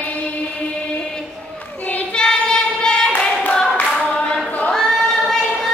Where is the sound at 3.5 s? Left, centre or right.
Centre.